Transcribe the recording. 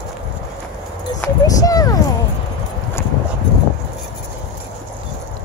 You're super shy.